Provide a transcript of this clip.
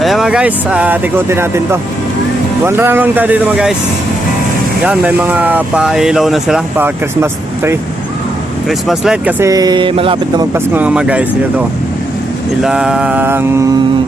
Ayan mga guys, tikutin natin to. One round lang tayo dito mga guys. Yan, may mga pailaw na sila, pa Christmas tree. Christmas light kasi malapit na magpasko mga guys dito. Ilang